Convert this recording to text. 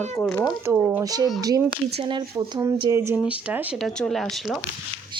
করব। তো সেই ড্রিম কিচেনের প্রথম যে জিনিসটা সেটা চলে আসলো।